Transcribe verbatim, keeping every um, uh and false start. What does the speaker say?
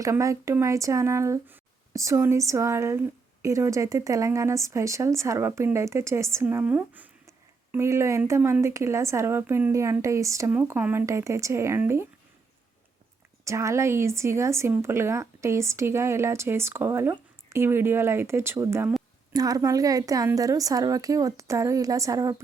Welcome back to my channel Soni's World. ఈరోజైతే Telangana special సర్వపిండి అయితే చేస్తున్నాము. మీలో ఎంతమందికి ఇలా సర్వపిండి అంటే ఇష్టమో కామెంట్ అయితే చేయండి. చాలా ఈజీగా, సింపుల్గా, టేస్టీగా ఎలా చేసుకోవాలో ఈ వీడియోలో అయితే చూద్దాము. నార్మల్గా అయితే అందరూ సర్వకి ఒత్తుతారు. ఇలా సర్వపిండి.